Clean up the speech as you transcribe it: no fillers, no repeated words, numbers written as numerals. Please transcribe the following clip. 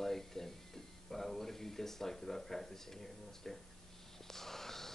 Liked and what have you disliked about practicing here in Worcester?